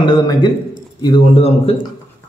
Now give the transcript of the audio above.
വേണ്ടതുണ്ടെങ്കിൽ ഇതുകൊണ്ട് നമുക്ക്.